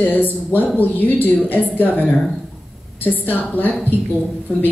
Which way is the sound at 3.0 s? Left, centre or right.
Left.